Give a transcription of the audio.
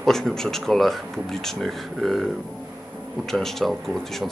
W 8 przedszkolach publicznych uczęszcza około 1000.